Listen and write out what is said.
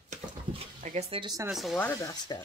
I guess they just sent us a lot of bath stuff.